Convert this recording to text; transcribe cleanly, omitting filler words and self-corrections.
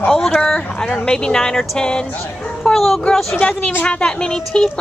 Older, I don't know, maybe 9 or 10. Poor little girl, she doesn't even have that many teeth.